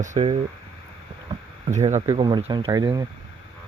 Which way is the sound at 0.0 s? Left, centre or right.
Right.